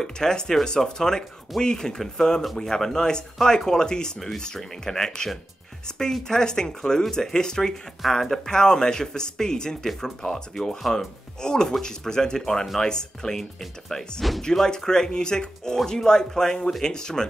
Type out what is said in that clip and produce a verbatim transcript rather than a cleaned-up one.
Test here at Softonic, we can confirm that we have a nice, high quality, smooth streaming connection. Speed test includes a history and a power measure for speeds in different parts of your home, all of which is presented on a nice, clean interface. Do you like to create music, or do you like playing with instruments?